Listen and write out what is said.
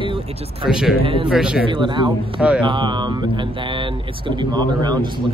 It just kind of depends. For sure. Feel it out. Hell yeah. And then it's going to be mobbing around, just looking.